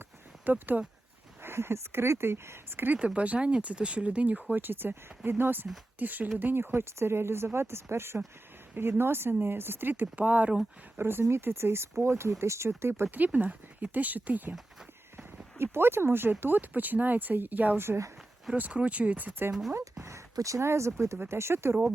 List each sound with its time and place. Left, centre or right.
0.5 s speech: right
1.4 s speech: right
3.2 s speech: right
4.6 s speech: right
6.4 s speech: right
9.9 s speech: right
10.9 s speech: right
13.1 s speech: right
15.5 s speech: right
17.7 s speech: right
18.5 s speech: right
19.7 s speech: right
21.2 s speech: right